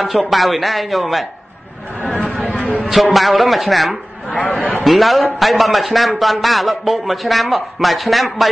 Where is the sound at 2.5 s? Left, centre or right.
Left.